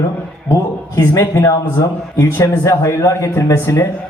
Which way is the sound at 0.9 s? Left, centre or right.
Left.